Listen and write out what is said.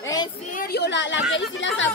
En serio, la Casey la sacó.